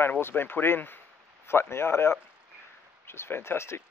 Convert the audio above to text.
Walls have been put in, flatten the yard out, which is fantastic.